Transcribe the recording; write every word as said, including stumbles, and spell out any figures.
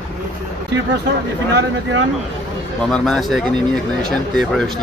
Si profesor, një finale me Tiranën? Ma merr mendja se e keni ndjek ndeshjen, tepër e vështirë.